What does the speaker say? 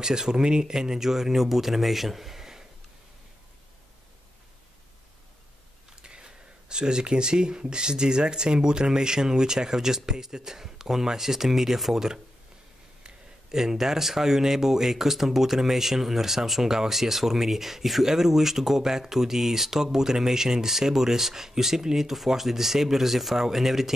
S4 Mini and enjoy your new boot animation. So as you can see, this is the exact same boot animation which I have just pasted on my system media folder. And that is how you enable a custom boot animation on your Samsung Galaxy S4 Mini. If you ever wish to go back to the stock boot animation and disable this, you simply need to flush the disabler zip file and everything.